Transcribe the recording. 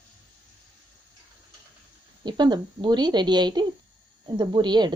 இப்போ இந்த பூரி ரெடி ஆகிட்டு இந்த பூரியை எடுத்து.